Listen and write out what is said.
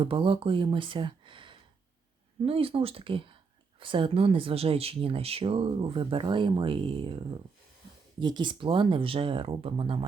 Вибалакуємося. Ну і знову ж таки, все одно, незважаючи ні на що, вибираємо і якісь плани вже робимо на